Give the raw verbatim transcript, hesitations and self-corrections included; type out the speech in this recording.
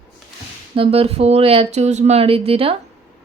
Number four ಯಾರು choose ಮಾಡಿದ್ದೀರಾ?